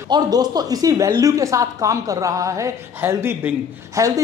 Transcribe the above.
और दोस्तों इसी वैल्यू के साथ काम कर रहा है healthy Bing. Healthy.